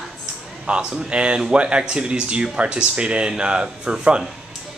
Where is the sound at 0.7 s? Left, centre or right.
Right.